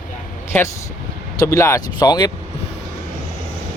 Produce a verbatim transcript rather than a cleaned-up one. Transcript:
แคสทบิล่า สิบสอง เอฟ